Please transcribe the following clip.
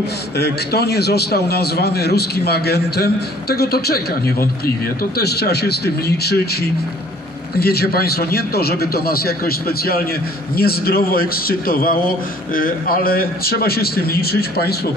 Kto nie został nazwany ruskim agentem, tego to czeka niewątpliwie. To też trzeba się z tym liczyć i wiecie Państwo, nie to, żeby to nas jakoś specjalnie niezdrowo ekscytowało, ale trzeba się z tym liczyć. Państwo